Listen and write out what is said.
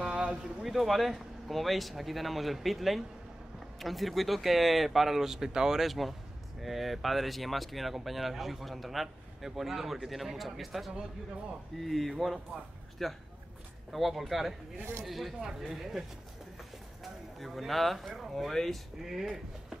Al circuito, ¿vale? Como veis, aquí tenemos el pit lane. Un circuito que para los espectadores, bueno, padres y demás que vienen a acompañar a sus hijos a entrenar, es bonito porque tiene muchas pistas. Y bueno, hostia, está guapo el car, ¿eh? Sí. Y pues nada, como veis,